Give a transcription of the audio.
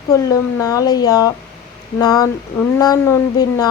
கொள்ளும் நாளையா? நான் உண்ணா நோன்பின்.